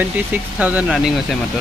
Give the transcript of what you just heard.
26,000 running হৈছে মাত্ৰ।